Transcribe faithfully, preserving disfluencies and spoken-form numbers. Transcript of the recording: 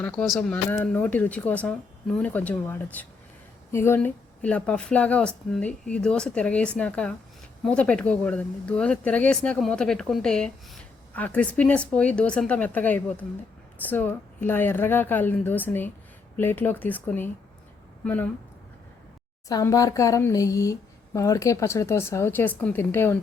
మన కోసం, మన నోటి రుచి కోసం నూనె కొంచెం వాడచ్చు. ఇదిగోండి, ఇలా పఫ్ లాగా వస్తుంది. ఈ దోశ తిరగేసినాక మూత పెట్టుకోకూడదండి. దోశ తిరగేసినాక మూత పెట్టుకుంటే ఆ క్రిస్పీనెస్ పోయి దోశ అంతా మెత్తగా అయిపోతుంది. సో ఇలా ఎర్రగా కాలిన దోశని ప్లేట్లోకి తీసుకుని మనం సాంబార్ కారం, నెయ్యి, మామిడికాయ పచ్చడితో సర్వ్ చేసుకుని తింటే.